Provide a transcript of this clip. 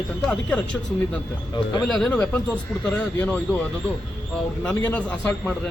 ಅಂತ ಅದಕ್ಕೆ ರಕ್ಷಕ್ ಸುಮ್ಮನಿದ್ದಂತೆ. ಆಮೇಲೆ ಅದೇನೋ ವೆಪನ್ ತೋರಿಸ್ಬಿಡ್ತಾರೆ, ಅದೇನೋ ಇದು ಅದದು, ಅವ್ರು ನನಗೇನಾದ್ರು ಅಸಾಲ್ಟ್ ಮಾಡಿದ್ರೆ.